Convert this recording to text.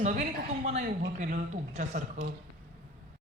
नवीन कुटुंब नाही उभं केलं तुमच्यासारखं.